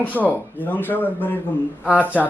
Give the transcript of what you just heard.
সহ। রং সহ একবার এরকম। আচ্ছা।